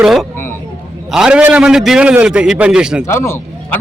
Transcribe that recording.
6,000 మంది దీవెనలు జరుగుతాయి ఈ పని చేసినందుకు. అవును.